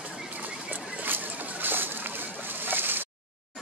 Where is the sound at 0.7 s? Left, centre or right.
Right.